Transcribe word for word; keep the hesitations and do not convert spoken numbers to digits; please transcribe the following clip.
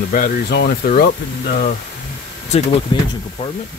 The batteries on if they're up, and uh, take a look at the engine compartment.